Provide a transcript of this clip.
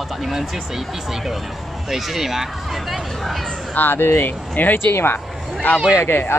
找你们就第11个人了。对，谢谢你们。啊，对对对，你会介意吗？啊，不会，OK 啊。